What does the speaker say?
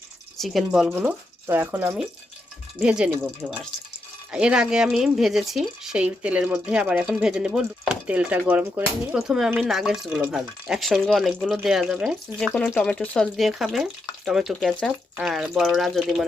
Chicken বলগুলো। তো এখন আমি ভেজে নিব ভিউয়ার্স। এর আগে আমি ভেজেছি সেই তেলের মধ্যে, আবার এখন ভেজে নেব। তেলটা গরম করে নিয়ে প্রথমে আমি নাগেটসগুলো ভাজব। একসঙ্গে অনেকগুলো দেওয়া যাবে, যে কোনো টমেটো সস দিয়ে খাবে, টমেটো কেচাপ। আর বড়রা যদি মনে